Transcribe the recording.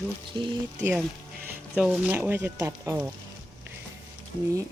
ลูกที่เตียง โจมและว่าจะตัดออก นี้